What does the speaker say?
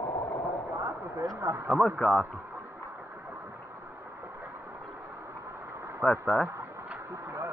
Ha mancato. Aspetta, eh.